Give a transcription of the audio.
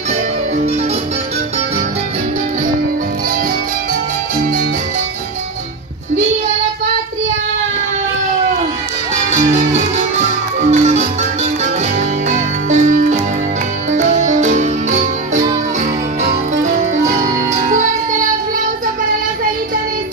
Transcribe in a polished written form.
¡Viva la patria! Fuerte el aplauso para la salita de